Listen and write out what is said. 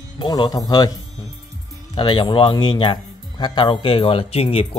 4 lỗ thông hơi. Đây là dòng loa nghe nhạc hát karaoke gọi là chuyên nghiệp của.